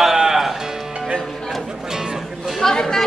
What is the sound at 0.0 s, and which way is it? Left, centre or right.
Music, centre.